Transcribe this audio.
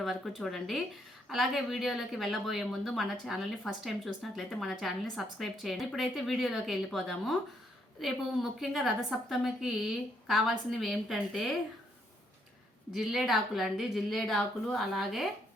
వరకు చూడండి. అలాగే వీడియోలోకి వెళ్ళబోయే ముందు మన ఛానల్ని ఫస్ట్ టైం చూసినట్లయితే మన ఛానల్ని సబ్స్క్రైబ్ చేయండి. ఇప్పుడైతే వీడియోలోకి వెళ్ళిపోదాము. రేపు ముఖ్యంగా రథసప్తమికి కావాల్సినవి ఏమిటంటే జిల్లేడాకులు అండి. జిల్లేడాకులు, అలాగే